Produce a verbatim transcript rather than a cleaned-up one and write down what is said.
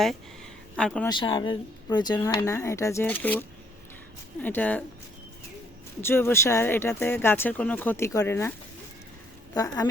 আর কোনো সারের প্রয়োজন হয় না। এটা যেহেতু এটা জৈব সার, এটাতে গাছের কোনো ক্ষতি করে না। তো আমি।